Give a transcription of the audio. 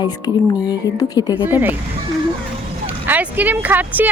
Ice cream নিয়ে কিন্তু খেতে খেতে আইসক্রিম খাচ্ছি।